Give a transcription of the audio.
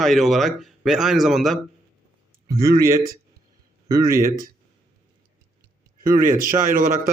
Olarak ve aynı zamanda Hürriyet şairi olarak da.